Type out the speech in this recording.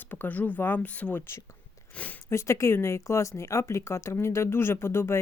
Покажу вам свотчик. Ось такий у неї класний аплікатор. Мені дуже подобається.